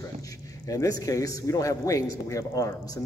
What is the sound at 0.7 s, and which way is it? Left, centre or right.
Speech, left.